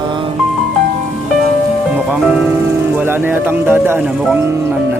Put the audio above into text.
Mukhang wala na yatang dadaan, ah. Mukhang.